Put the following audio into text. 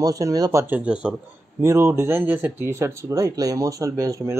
Emotion మీద purchase చేస్తారు. మీరు డిజైన్ చేసే టీ షర్ట్స్ కూడా ఇట్లా ఎమోషనల్ బేస్డ్ మీద.